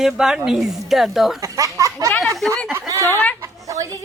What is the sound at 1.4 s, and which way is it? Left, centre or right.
Speech, right.